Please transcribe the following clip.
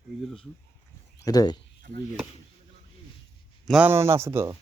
এটাই। না না না, আছে তো।